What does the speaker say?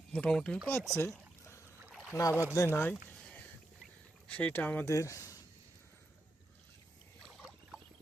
মোটামুটি পাচ্ছে, না বাদলে নাই। সেইটা আমাদের।